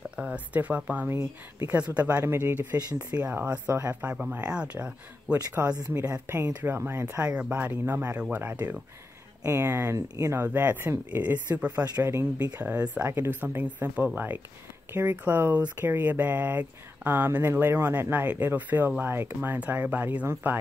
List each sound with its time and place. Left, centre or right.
0.1 s speech: centre
3.7 s speech: right
4.1 s speech: centre
6.2 s speech: right
7.2 s speech: centre
7.5 s speech: right
9.4 s speech: right
10.5 s speech: right
12.0 s speech: right
12.5 s speech: centre